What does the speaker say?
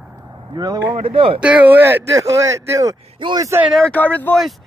You really want me to do it? Do it, do it, do it. You want me to say in Eric Cartman's voice?